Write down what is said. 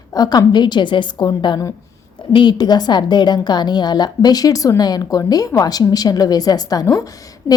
Complete చేసేసుకుంటాను. నీట్గా సర్దేయడం కానీ అలా. బెడ్షీట్స్ ఉన్నాయనుకోండి వాషింగ్ మిషన్లో వేసేస్తాను.